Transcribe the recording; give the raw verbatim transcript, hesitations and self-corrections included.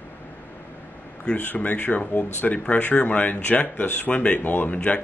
Just to make sure I'm holding steady pressure, and when I inject the swim bait mold, I'm injecting